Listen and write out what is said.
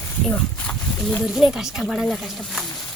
ఇగో ఇన్ని దొరికినాయి కష్టపడంగా కష్టపడంగా.